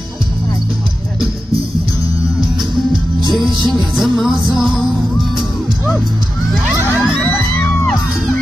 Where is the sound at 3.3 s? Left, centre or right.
Centre.